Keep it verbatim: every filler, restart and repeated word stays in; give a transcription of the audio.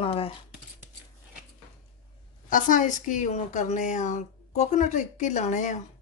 असां इसकी हून करने आं, कोकोनट की लाने आं।